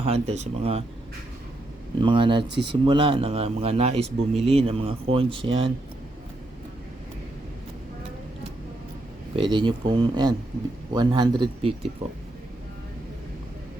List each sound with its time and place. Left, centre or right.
0.0 s a man's voice: right
2.0 s a man's voice: right
9.3 s a man's voice: right